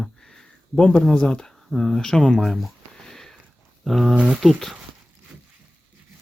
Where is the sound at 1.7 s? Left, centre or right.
Centre.